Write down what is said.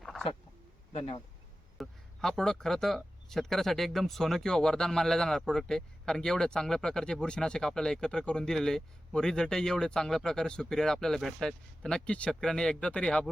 शकता. धन्यवाद. हा प्रोडक्ट खरं तर शेतकऱ्यासाठी एकदम सोनं किंवा वरदान मानल्या जाणारा प्रोडक्ट आहे, कारण की एवढ्या चांगल्या प्रकारचे बुरशीनाशक आपल्याला एकत्र करून दिलेले आहे व रिझल्टही एवढे चांगल्या प्रकारे सुपिरियर आपल्याला भेटत आहेत. तर नक्कीच शेतकऱ्यांनी एकदा तरी हा.